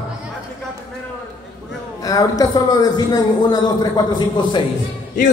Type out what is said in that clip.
Ahorita solo definen 1, 2, 3, 4, 5, 6. Y